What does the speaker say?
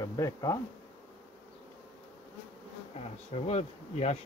Beca. Ca să văd, e așa.